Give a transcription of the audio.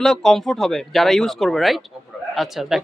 Comfort হবে যারা use করবে, রাইট? আচ্ছা, দেখ।